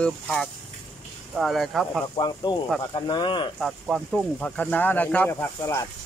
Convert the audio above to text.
ผัก อะไรครับ ผักกวางตุ้งผักคะน้า ผักกวางตุ้งผักคะน้านะครับ ผักสลัด